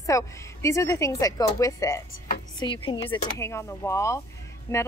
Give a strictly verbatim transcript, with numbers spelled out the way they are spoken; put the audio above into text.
So these are the things that go with it. So you can use it to hang on the wall. Metal.